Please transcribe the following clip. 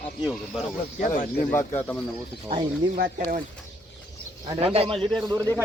એવું કે બરોબર. અરે, હિન્દીમાં વાત કરે, તમને ઓછી ખબર. આ હિન્દીમાં વાત કરવાની. અને રંગા લીટર દોર દેખાય.